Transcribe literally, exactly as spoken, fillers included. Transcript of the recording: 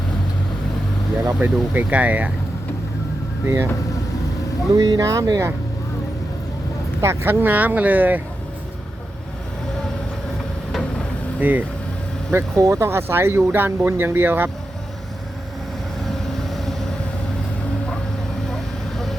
เดี๋ยวเราไปดูใกล้ๆอ่ะ เนี่ย ลุยน้ำเลยนะ ตักทั้งน้ำกันเลย นี่ แมคโครต้องอาศัยอยู่ด้านบนอย่างเดียวครับ